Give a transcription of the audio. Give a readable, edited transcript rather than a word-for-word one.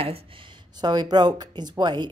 So he broke his weight.